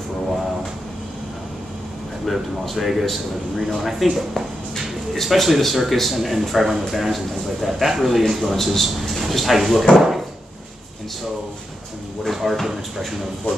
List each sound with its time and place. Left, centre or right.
2.2 s speech: centre
12.3 s speech: centre